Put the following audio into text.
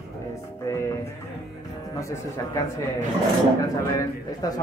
No sé si se alcance a ver. Estas son.